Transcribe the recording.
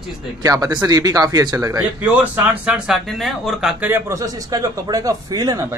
क्या बात है सर, ये भी काफी अच्छा लग रहा है। ये प्योर 60-60 साटिन है और काकरिया प्रोसेस। इसका जो कपड़े का फील है ना भाई।